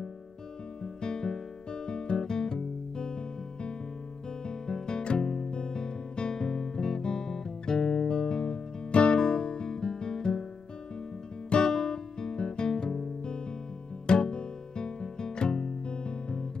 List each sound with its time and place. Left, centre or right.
1.0 s music: centre
4.6 s music: centre
5.5 s guitar: centre
9.2 s music: centre
11.5 s music: centre